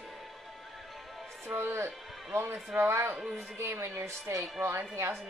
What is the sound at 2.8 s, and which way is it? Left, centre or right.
Speech, right.